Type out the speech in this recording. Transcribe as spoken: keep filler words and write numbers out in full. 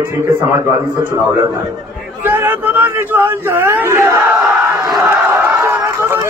ठीक है, समाजवादी से चुनाव लड़ना है।